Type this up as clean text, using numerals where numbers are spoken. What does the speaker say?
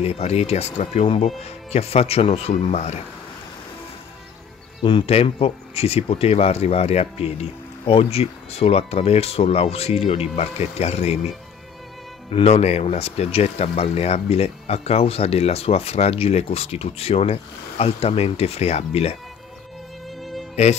Le pareti a strapiombo che affacciano sul mare. Un tempo ci si poteva arrivare a piedi, oggi solo attraverso l'ausilio di barchette a remi. Non è una spiaggetta balneabile a causa della sua fragile costituzione altamente friabile. È